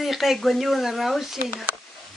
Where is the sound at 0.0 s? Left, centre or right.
Centre.